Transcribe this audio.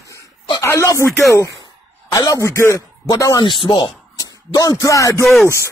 I love Wike o. I love Wike, but that one is small. Don't try those.